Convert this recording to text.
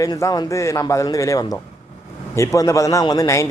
ரேஞ்சில் தான் வந்து நம்ம அதுலேருந்து வெளியே வந்தோம். இப்போ வந்து பார்த்தீங்கன்னா அவங்க வந்து 90.